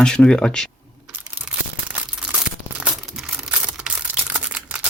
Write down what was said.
Şunu bir aç.